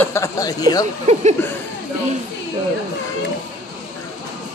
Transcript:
Yep.